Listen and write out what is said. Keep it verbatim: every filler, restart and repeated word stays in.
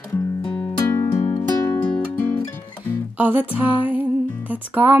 All the time that's gone.